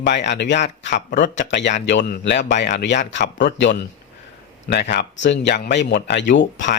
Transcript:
ใบอนุญาตขับรถจักรยานยนต์ และใบอนุญาตขับรถยนต์ นะครับ ซึ่งยังไม่หมดอายุภาย